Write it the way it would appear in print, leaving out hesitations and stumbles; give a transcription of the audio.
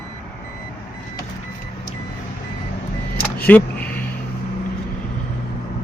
ชึบ